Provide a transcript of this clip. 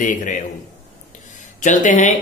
देख रहे हो। चलते हैं।